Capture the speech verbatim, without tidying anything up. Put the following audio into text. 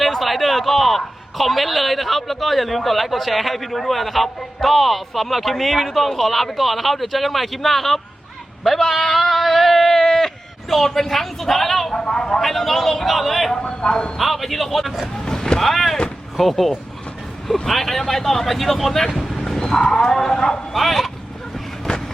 ล่นสไลเดอร์ก็คอมเมนต์เลยนะครับ แล้วก็อย่าลืมกดไลค์กดแชร์ให้พี่นุด้วยนะครับ ก็สำหรับคลิปนี้พี่นุต้องขอลาไปก่อนนะครับ เดี๋ยวเจอกันใหม่คลิปหน้าครับ บ๊ายบาย โดดเป็นครั้งสุดท้ายแล้ว ให้น้องๆลงไปก่อนเลย เอาไปทีละคน ไป โอ้โห ไปใครจะไปต่อไปทีละคนนะ ไป